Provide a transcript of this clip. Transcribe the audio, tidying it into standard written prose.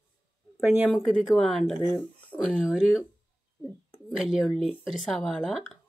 അപ്പം ഇനി നമുക്കിതിക്ക് വേണ്ടത് ഒരു വലിയ ഉള്ളി, ഒരു സവാള.